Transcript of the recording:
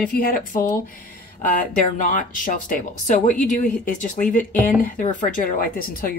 If you had it full, they're not shelf stable. So what you do is just leave it in the refrigerator like this until you're